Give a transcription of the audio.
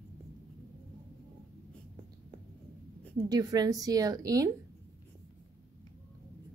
Differential in.